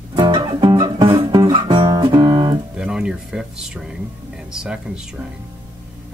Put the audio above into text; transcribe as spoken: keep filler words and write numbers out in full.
Then on your fifth string and second string,